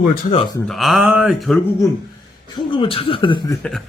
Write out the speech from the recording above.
을 찾아왔습니다. 아, 결국은 현금을 찾아왔는데.